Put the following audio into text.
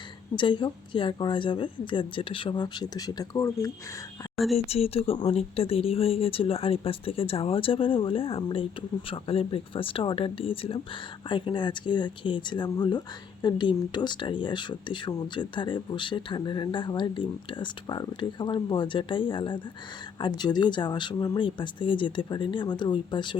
যাই হোক, কি আর করা যাবে, যার যেটা স্বভাব সে তো সেটা করবেই। আমাদের যেহেতু অনেকটা দেরি হয়ে গেছিলো আর এপাশ থেকে যাওয়াও যাবে না বলে আমরা একটু সকালে ব্রেকফাস্টটা অর্ডার দিয়েছিলাম। আর এখানে আজকে খেয়েছিলাম হলো ডিম টোস্ট। আর ইয়ার সত্যি সমুদ্রের ধারে বসে ঠান্ডা ঠান্ডা হাওয়ায় ডিম টোস্ট পাউরুটি খাওয়ার মজাটাই আলাদা। আর যদিও যাওয়ার সময় আমরা এপাশ থেকে যেতে পারিনি, আমাদের ওই পাশে।